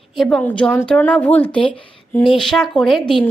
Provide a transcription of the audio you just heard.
এবং যন্ত্রণা ভুলতে নেশা করে দিন।